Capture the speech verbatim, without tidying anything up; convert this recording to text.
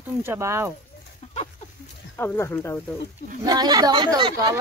तुम चबाओ। अब ना हम दो दो। नहीं दो दो का।